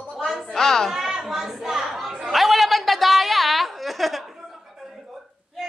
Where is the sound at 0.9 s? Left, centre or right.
Centre.